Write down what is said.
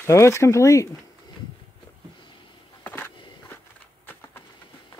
So it's complete.